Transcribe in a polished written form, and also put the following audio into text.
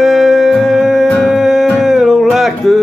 Don't like the